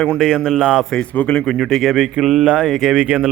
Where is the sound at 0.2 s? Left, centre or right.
Centre.